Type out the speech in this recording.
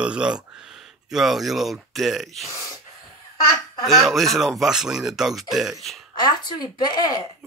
As well. Well, you little dick. Yeah, at least I don't Vaseline a dog's dick. I actually bit it.